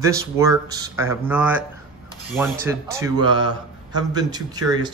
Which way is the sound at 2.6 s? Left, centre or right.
Centre.